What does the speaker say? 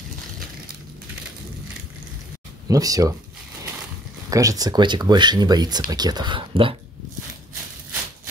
Ну все. Кажется, котик больше не боится пакетов, да?